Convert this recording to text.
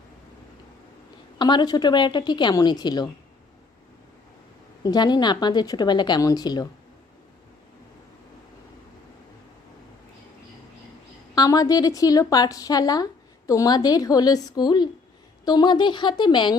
আমারও ছোটোবেলাটা ঠিক এমনই ছিল। জানি না আপনাদের ছোটোবেলা কেমন ছিল। আমাদের ছিল পাঠশালা, তোমাদের হলো স্কুল, তোমাদের হাতে।